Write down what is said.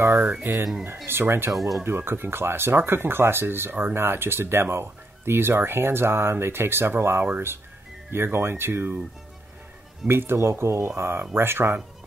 Are in Sorrento, we'll do a cooking class. And our cooking classes are not just a demo. These are hands-on. They take several hours. You're going to meet the local restaurant.